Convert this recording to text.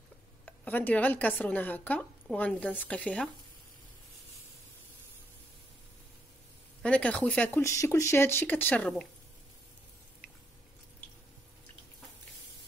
غندير غير الكاسرونه هكا وغنبدا نسقي فيها. أنا كنخوي فيها كلشي هادشي كتشربو.